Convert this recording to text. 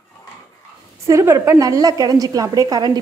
சிறுபருப்பை நல்லா கிடஞ்சிக்கலாம். அப்படியே கரண்டி.